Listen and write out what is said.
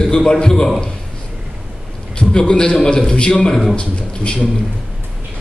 그 발표가 투표 끝나자마자 2시간 만에 나왔습니다. 2시간 만에.